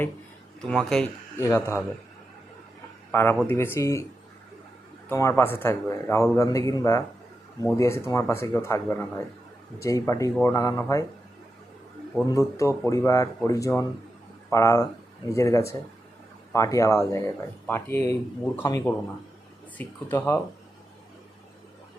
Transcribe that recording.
তোমাকেই এগাতে হবে। পাড়া প্রতিবেশী তোমার পাশে থাকবে, রাহুল গান্ধী কিংবা মোদি এসে তোমার পাশে কেউ থাকবে না ভাই। যেই পার্টি করো না কেন ভাই, বন্ধুত্ব, পরিবার, পরিজন, পাড়া নিজের কাছে, পার্টি আলাদা জায়গায় ভাই। পার্টি এই মূর্খামি করো না, শিক্ষিত হও।